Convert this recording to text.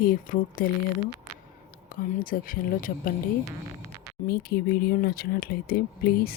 ఈ ఫ్రూట్ తెలియదో కామెంట్ సెక్షన్లో చెప్పండి. మీకు ఈ వీడియో నచ్చినట్లయితే ప్లీజ్.